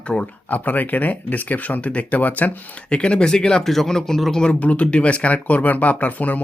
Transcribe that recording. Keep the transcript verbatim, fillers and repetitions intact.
আপনারা এখানে ডিসক্রিপশনটি দেখতে পাচ্ছেন। এখানে বেসিক্যালি আপনি যখন কোনো রকমের Bluetooth device connect করবেন বা আপনার ফোনের।